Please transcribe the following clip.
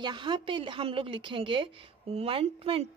यहाँ पे हम लोग लिखेंगे 120।